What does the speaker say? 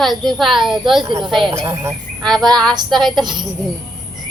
5 দিন 10 দিনও খাইলে, আবার আস্তা খাইতাম 5 দিন।